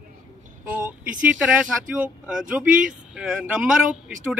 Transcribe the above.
तो इसी तरह साथियों जो भी number of student.